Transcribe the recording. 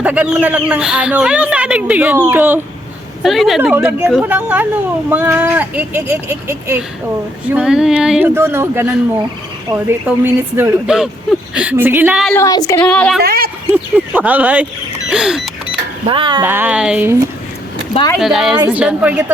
Dagan mo na lang ng ano. Anong dadagdagan ko? Anong idadagdag ko? Lagyan mo ng ano, mga ik, ik, ik, ik, ik, ik. Oh, yung Ano yan? view doon, oh, ganun mo. Oh, di 2 minutes doon. Oh, di 8 minutes. Sige na, lumayas ka na nga lang. Bye-bye. Bye! Bye. Bye, guys! Lalayas na siya. Don't forget to